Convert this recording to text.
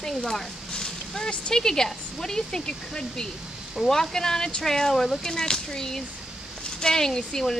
Things are. First, take a guess. What do you think it could be? We're walking on a trail, we're looking at trees. Bang, we see one of